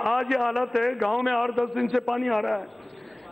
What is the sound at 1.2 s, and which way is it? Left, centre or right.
Speech, left.